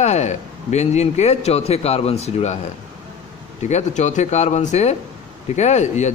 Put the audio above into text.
है? बेंजीन के चौथे कार्बन से जुड़ा है, ठीक है। तो चौथे कार्बन से, ठीक है, यह।